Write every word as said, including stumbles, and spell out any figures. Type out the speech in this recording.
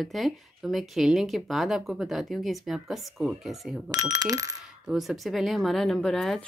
है। तो मैं खेलने के बाद आपको बताती हूँ कि इसमें आपका स्कोर कैसे होगा। ओके, तो सबसे पहले हमारा नंबर आया।